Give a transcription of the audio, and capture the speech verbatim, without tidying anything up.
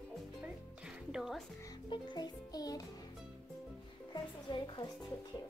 Favorite dolls, but Grace and Grace is really close to it too.